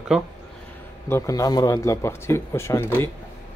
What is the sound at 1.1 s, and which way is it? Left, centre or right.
Speech, centre.